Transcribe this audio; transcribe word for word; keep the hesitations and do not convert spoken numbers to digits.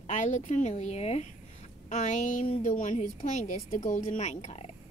I look familiar. I'm the one who's playing this, the Golden Minecart.